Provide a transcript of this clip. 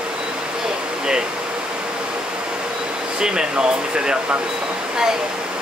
イェイ。シーメンのお店でやったんですか？はい。